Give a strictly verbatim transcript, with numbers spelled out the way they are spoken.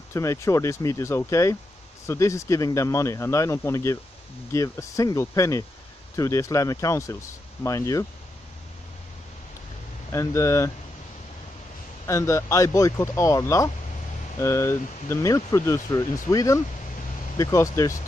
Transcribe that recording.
To make sure this meat is okay. So this is giving them money, and I don't want to give give a single penny to the Islamic councils, mind you. And uh, and uh, I boycott Arla, uh, the milk producer in Sweden, because they're.